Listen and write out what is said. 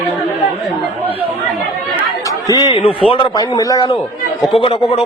తీ, నువ్వు ఫోల్డర్ పైన మెల్లగాను ఒక్కొక్కటి ఒక్కొక్కటి.